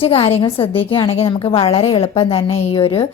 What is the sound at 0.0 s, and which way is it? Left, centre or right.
A woman's voice, left.